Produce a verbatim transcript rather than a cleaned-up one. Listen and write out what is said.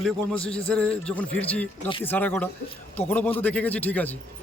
দলীয় কর্মসূচি সেরে যখন ফিরছি রাত্রি সাড়ে এগারোটা, তখনও পর্যন্ত দেখে গেছি ঠিক আছে।